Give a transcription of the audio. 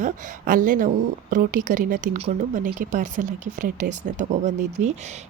ಅಲ್ಲೇ ನಾವು ರೋಟಿ ಕರಿನ ತಿನ್ಕೊಂಡು ಮನೆಗೆ ಪಾರ್ಸಲ್ ಹಾಕಿ ಫ್ರೈಡ್ ರೈಸ್ನ ತೊಗೊಬಂದಿದ್ವಿ.